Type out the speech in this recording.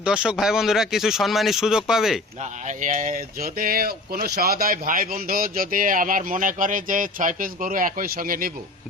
দর্শক ভাই বন্ধুরা কিছু সম্মানী সুযোগ পাবে? না, যদি কোনো সহদয় ভাই বন্ধু যদি আমার মনে করে যে 6 পিস গরু একই সঙ্গে নিব।